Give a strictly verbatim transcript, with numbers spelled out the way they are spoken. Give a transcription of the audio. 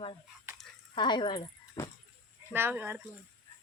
Hi ಮಾಡ. ನಾವು ಮಾಡ್ತೀವಿ.